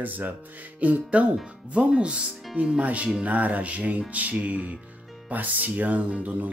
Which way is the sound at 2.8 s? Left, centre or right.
Right.